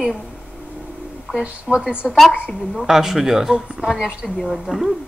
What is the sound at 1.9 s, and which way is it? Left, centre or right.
Speech, right.